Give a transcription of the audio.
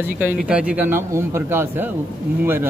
पिताजी का नाम ओम प्रकाश है, मुंबई।